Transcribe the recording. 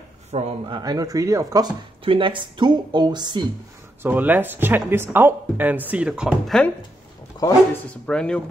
From Inno3D, of course, TwinX 2OC. So let's check this out and see the content. Of course, this is a brand new